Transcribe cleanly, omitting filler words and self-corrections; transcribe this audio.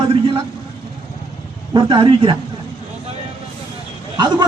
பார்த்திருக்கீங்களா? ஒருத்தன் அறிவிக்கிறான். அதுக்கு.